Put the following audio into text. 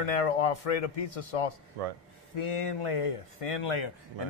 Marinara or Alfredo pizza sauce. Right. Thin layer, thin layer. And